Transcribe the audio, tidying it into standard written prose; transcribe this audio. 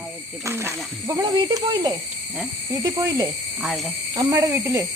ഇപ്പൊ നമ്മള് വീട്ടിൽ പോയില്ലേ? വീട്ടിൽ പോയില്ലേ? ആരുടെ? അമ്മയുടെ വീട്ടില്.